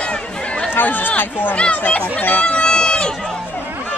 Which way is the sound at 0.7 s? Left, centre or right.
Left.